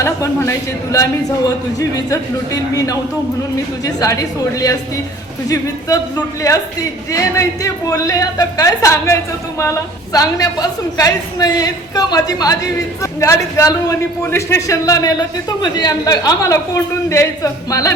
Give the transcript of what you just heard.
मला पण म्हणायचे, तुला मी जवळ तुझी विजत लुटील, मी नव्हतो म्हणून मी तुझी साडी सोडली असती, तुझी विज्जत लुटली असती. जे नाही ते बोलले. आता काय सांगायचं तुम्हाला, सांगण्यापासून काहीच नाही. इतकं माझी माझी विज्जत गाडीत घालून आणि पोलीस स्टेशनला नेलं. तिथं म्हणजे यांना आम्हाला कोंडून द्यायचं मला.